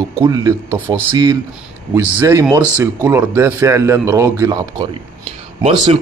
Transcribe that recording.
بكل التفاصيل، وازاي مارسيل كولر ده فعلا راجل عبقري. مارسيل.